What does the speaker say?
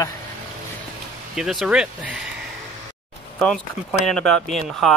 Give this a rip. Phone's complaining about being hot.